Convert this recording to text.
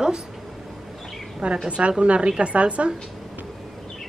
Para que salga una rica salsa.